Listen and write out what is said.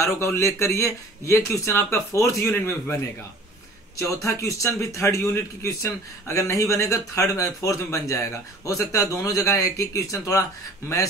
का उल्लेख करिए। ये क्वेश्चन आपका फोर्थ यूनिट में भी बनेगा। चौथा क्वेश्चन भी थर्ड यूनिट की क्वेश्चन अगर नहीं बनेगा थर्ड फोर्थ में बन जाएगा। हो सकता है दोनों जगह एक एक क्वेश्चन थोड़ा मैच।